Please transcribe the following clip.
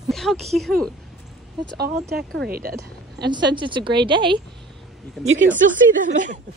How cute. It's all decorated. And since it's a gray day, you can still see them.